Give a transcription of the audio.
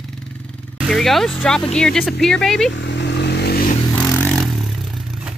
Here he goes. Drop a gear, disappear, baby.